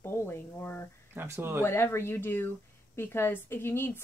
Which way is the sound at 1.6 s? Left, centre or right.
Left.